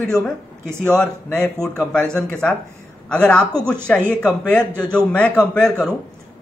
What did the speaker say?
Video में किसी और नए फूड कंपैरिजन के साथ। अगर आपको कुछ चाहिए कंपेयर, जो मैं कंपेयर करूं।